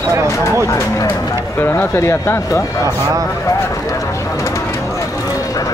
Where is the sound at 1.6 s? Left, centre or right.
Left.